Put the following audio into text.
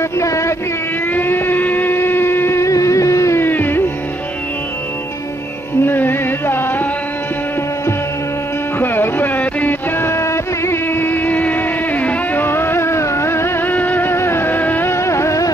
खबर डाली।